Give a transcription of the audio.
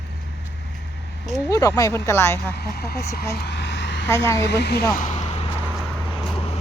โอ้ยดอกไม้เพิ่นกระลายค่ะไปสิพายางไปเบิ่งพี่น้อง